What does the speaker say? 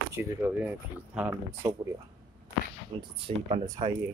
橘子柳丁的皮他们受不了，他们只吃一般的菜叶。